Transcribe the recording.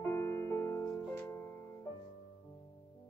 (no speech)